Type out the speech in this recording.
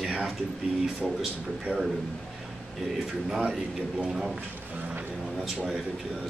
You have to be focused and prepared, and if you're not, you can get blown out. And that's why I think, as